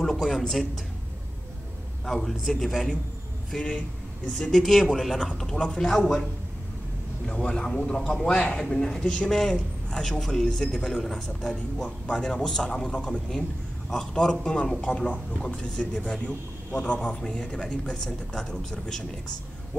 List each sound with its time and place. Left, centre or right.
0.4 s a man's voice: centre
2.0 s a man's voice: centre
5.6 s a man's voice: centre
7.2 s a man's voice: centre